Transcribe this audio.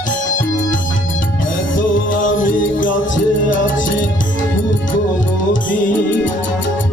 এত আমি কাছে আছি তবু কোনোদিন।